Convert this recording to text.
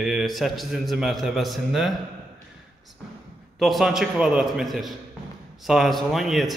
8-ci mərtəbəsində 92 kvadrat metr sahəsi olan.